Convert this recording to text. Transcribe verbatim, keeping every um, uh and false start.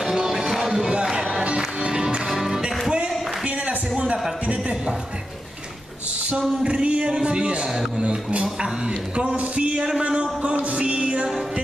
Mejor lugar. Después viene la segunda parte, tiene tres partes. Sonríe, hermano. Confía, hermano, confía. Ah, confía, hermano, confía.